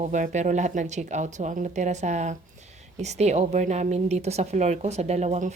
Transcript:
Over, pero lahat nag-check out. So ang natira sa stay over namin dito sa floor ko, sa dalawang